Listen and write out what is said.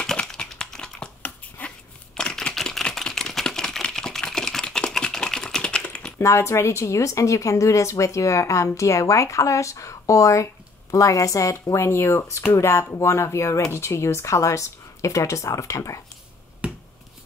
Now it's ready to use, and you can do this with your DIY colors, or like I said, when you screwed up one of your ready-to-use colors, if they're just out of temper.